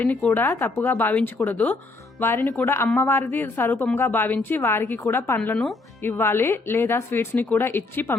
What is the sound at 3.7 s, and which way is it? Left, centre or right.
A woman's voice, left.